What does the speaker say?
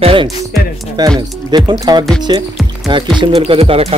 Parents দেখুন খাবার দিচ্ছে, কি সুন্দর করে তারা।